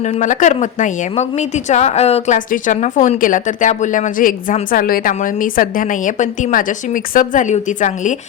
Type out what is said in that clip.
म्हणून मला करमत नाही आहे. मग मी तिच्या क्लास टीचरना फोन केला, तर त्या बोलल्या माझी एक्झाम चालू आहे, त्यामुळे मी सध्या नाही आहे. पण ती माझ्याशी मिक्सअप झाली होती चांगली.